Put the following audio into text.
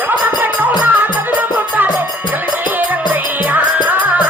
కలిగి రంగయ్యా.